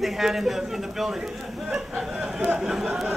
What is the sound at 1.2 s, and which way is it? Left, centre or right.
A man's voice, right.